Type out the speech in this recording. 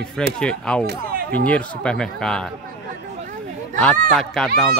Em frente ao Pinheiro Supermercado. Atacadão da